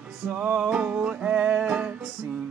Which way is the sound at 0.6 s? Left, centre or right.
Centre.